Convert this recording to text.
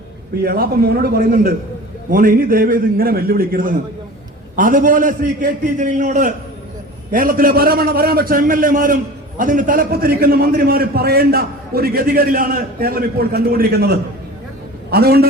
ഈ എളാപ്പ മോനോട് പറയുന്നുണ്ട്, മോനെ ഇനി ദയവേത് ഇങ്ങനെ വെല്ലുവിളിക്കരുതെന്ന്. അതുപോലെ ശ്രീ KT ജലീലിനോട് കേരളത്തിലെ ഭരണപക്ഷ MLA-മാരും അതിന് തലപ്പത്തിരിക്കുന്ന മന്ത്രിമാരും പറയേണ്ട ഒരു ഗതികേടിലാണ് കേരളം ഇപ്പോൾ കണ്ടുകൊണ്ടിരിക്കുന്നത്. അതുകൊണ്ട്.